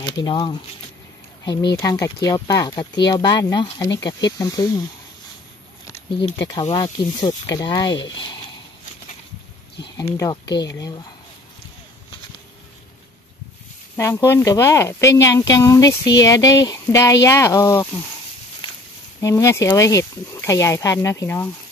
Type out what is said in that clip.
พี่น้อง ให้มีทั้งกระเจียวป่ากระเจียวบ้านเนาะ อันนี้กะเพชรน้ำผึ้ง ได้ยินแต่เขาว่ากินสดก็ได้ อันนี้ดอกแก่แล้ว บางคนก็ว่าเป็นหยังจังได้เสียได้ดายหญ้าออก ในเมื่อสิเอาไว้เฮ็ดขยายพันธุ์เนาะพี่น้อง